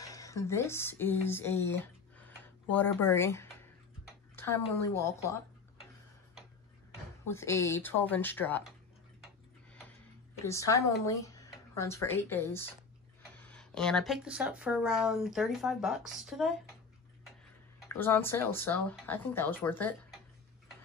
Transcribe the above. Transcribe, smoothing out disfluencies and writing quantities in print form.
This is a Waterbury time-only wall clock with a 12-inch drop. It is time only, runs for 8 days, and I picked this up for around 35 bucks today. It was on sale, so I think that was worth it.